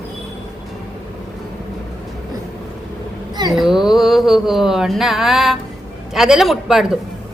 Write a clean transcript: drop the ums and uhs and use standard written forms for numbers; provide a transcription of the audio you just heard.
ಓಹೋ ಅಣ್ಣ, ಅದೆಲ್ಲ ಮುಟ್ಬಾರ್ದು.